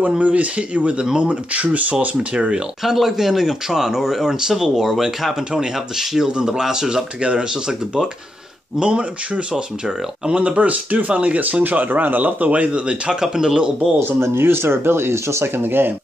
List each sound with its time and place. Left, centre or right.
0.2 s speech: right
2.3 s speech: right
2.8 s speech: centre; by 12.6 s right
12.7 s speech: right
13.2 s speech: centre
14.0 s speech: right